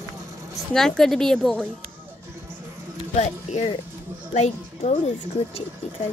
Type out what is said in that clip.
It's not good to be a bully. But your, like, boat is glitchy because.